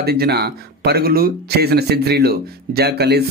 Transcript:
సాధించిన పరుగులు, చేసిన సెంచరీలు: జాక్ అలీస్.